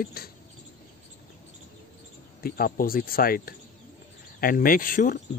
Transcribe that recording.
The opposite side, and make sure